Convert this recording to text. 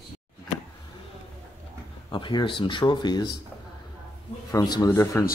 Up here are some trophies from some of the different